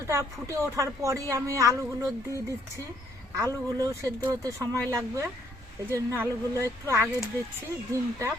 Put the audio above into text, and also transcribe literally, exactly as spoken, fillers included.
এটা ফুটে ওঠার পরই আমি আলুগুলো দিয়ে দিচ্ছি। আলুগুলো সেদ্ধ হতে সময় লাগবে, এই জন্য আলুগুলো একটু আগে দিচ্ছি, ডিমটা।